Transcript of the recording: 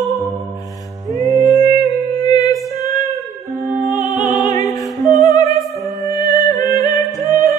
Peace and I are strangers.